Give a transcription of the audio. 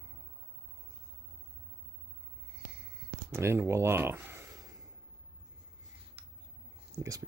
And voila. I guess we